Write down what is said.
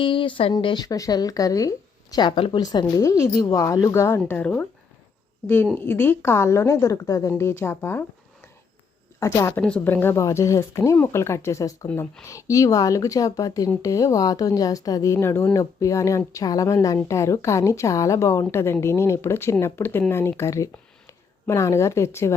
ఈ Sunday special curry చేపల పులుసు అండి. ఇది వాలుగా అంటారు. ఇది కాల్లోనే దొరుకుతుందండి ఈ చేప. ఆ చేపని శుభ్రంగా బాగు చేసేసుకుని ముక్కలు కట్ చేసేసుకుందాం. ఈ వాలుగు చేప తింటే వాతం చేస్తుంది, నడుము నొప్పి అని చాలామంది అంటారు. కానీ చాలా బాగుంటుందండి. నేను ఎప్పుడో చిన్నప్పుడు తిన్నాను ఈ కర్రీ. మా నాన్నగారు తెచ్చేవారు.